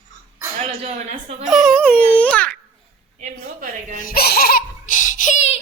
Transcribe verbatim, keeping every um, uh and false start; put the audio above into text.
હાલો, જો હવે નાસ્તો કરીએ. એમ ન કરે ગાંડા.